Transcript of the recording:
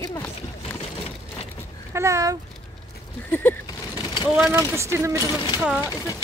Hello. Oh, and I'm just in the middle of a car. Is it?